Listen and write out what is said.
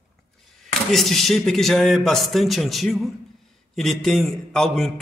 Este shape aqui já é bastante antigo. Ele tem algo em